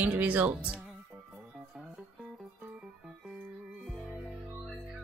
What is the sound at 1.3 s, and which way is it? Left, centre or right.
Music, centre.